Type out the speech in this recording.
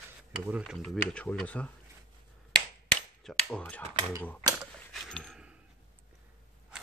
요거를 좀 더 위로 쳐 올려서, 자, 자, 아이고.